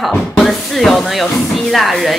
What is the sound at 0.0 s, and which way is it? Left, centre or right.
Speech, centre.